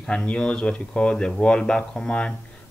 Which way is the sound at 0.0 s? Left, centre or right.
Centre.